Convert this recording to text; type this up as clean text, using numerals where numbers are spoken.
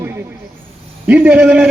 ഇന്ത്യയിലെ തന്നെ.